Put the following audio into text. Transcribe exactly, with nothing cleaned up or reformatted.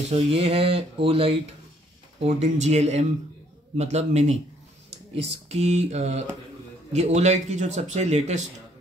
सो ये है Olight Odin G L M, मतलब मिनी। इसकी आ, ये ओलाइट की जो सबसे लेटेस्ट।